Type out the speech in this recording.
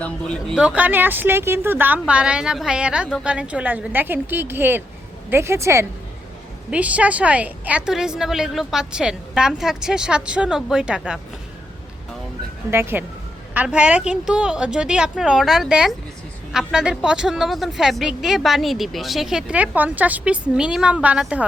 দোকানে আসলে কিন্তু দাম বাড়ায় না ভাইয়ারা, দোকানে চলে আসবে। দেখেন কি ঘের, দেখেছেন? বিশ্বাস হয় এত রিজনেবল এগুলো পাচ্ছেন। দাম থাকছে 790 টাকা। দেখেন, আর ভাইয়ারা কিন্তু যদি আপনার অর্ডার দেন আপনাদের পছন্দ মতন ফ্যাব্রিক দিয়ে বানিয়ে দিবে। সেক্ষেত্রে 50 পিস মিনিমাম বানাতে হবে।